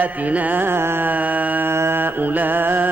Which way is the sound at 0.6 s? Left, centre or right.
Right.